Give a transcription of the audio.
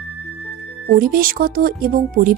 পরিবেশগত এবং।